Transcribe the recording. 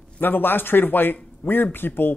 Now, the last trait of white weird people